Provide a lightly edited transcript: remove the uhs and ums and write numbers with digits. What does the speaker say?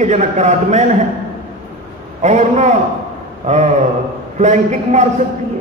जो ना कराटमैन है और ना फ्लाइंग किक मार सकती है।